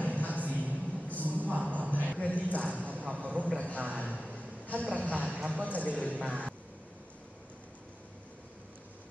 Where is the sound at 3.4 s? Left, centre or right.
Left.